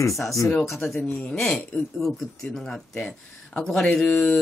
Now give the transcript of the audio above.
さ、それを片手にね、動くっていうのがあって、憧れる。